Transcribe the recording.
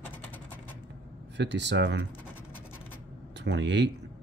57, 28.